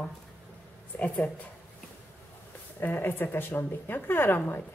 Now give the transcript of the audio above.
Az ecetes lombik nyakára, majd.